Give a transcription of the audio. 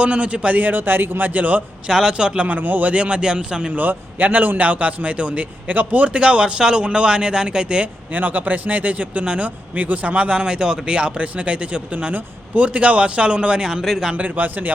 11 నుంచి 17వ తారీఖు మధ్యలో చాలా చోట్ల మనము ఉదయం మధ్యాహ్నం సమయంలో ఎండలు ఉండే అవకాశం అయితే ఉంది. ఇక పూర్తిగా వర్షాలు ఉండవా అనే దానికైతే నేను ఒక ప్రశ్న అయితే చెప్తున్నాను, మీకు సమాధానం అయితే ఒకటి ఆ ప్రశ్నకైతే చెప్తున్నాను. పూర్తిగా వర్షాలు ఉండవని 100కి 100%